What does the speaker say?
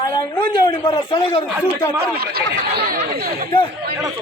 மூஞ்சவனி போற சனகர் சூத்தா.